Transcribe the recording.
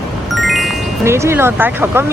นี้ที่โลตัสเขาก็มี